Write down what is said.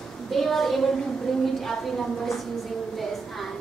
They were able to bring it Epi numbers using this, and